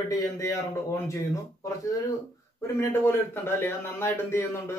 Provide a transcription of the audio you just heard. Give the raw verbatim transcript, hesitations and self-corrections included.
എന്ത് ചെയ്യാറുണ്ട്? ഓൺ ചെയ്യുന്നു. കുറച്ച് ഒരു ഒരു മിനിറ്റ് പോലും എടുത്തണ്ട അല്ലേ? അത് നന്നായിട്ട് എന്ത് ചെയ്യുന്നുണ്ട്?